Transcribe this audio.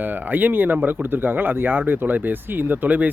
IMEI நம்பரை கொடுத்துருக்காங்க. அது யாருடைய தொலைபேசி, இந்த தொலைபேசி.